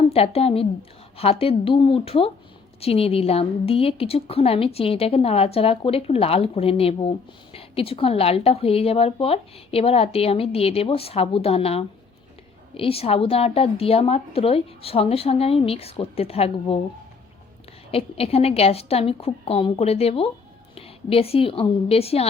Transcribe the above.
তাতে আমি হাতে দু মুঠো চিনি দিলাম। দিয়ে কিছুক্ষণ আমি চিনিটাকে নাড়াচাড়া করে একটু লাল করে নেব। কিছুক্ষণ লালটা হয়ে যাবার পর এবার হাতে আমি দিয়ে দেব সাবুদানা। এই সাবুদানাটা দেওয়া মাত্রই সঙ্গে সঙ্গে আমি মিক্স করতে থাকব। এখানে গ্যাসটা আমি খুব কম করে দেব, বেশি বেশি।